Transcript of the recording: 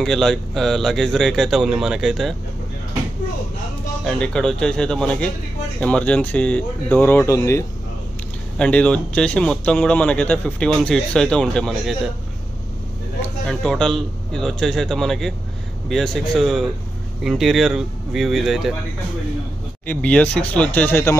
Luggage rake అయితే ఉంది మనకైతే. అండ్ ఇక్కడ వచ్చేసి అయితే మనకి ఎమర్జెన్సీ డోర్ ఒకటి ఉంది. అండ్ ఇది వచ్చేసి మొత్తం కూడా మనకైతే 51 సీట్స్ అయితే ఉంటాయి మనకైతే. అండ్ టోటల్ ఇది వచ్చేసి అయితే మనకి BS6 interior view ఇదైతే. ఈ BS6లో వచ్చేసి అయితే.